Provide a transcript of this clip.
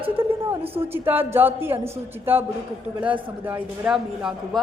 ರಾಜ್ಯದಲ್ಲಿನ ಅನುಸೂಚಿತ ಜಾತಿ, ಅನುಸೂಚಿತ ಬುಡಕಟ್ಟುಗಳ ಸಮುದಾಯದವರ ಮೇಲಾಗುವ.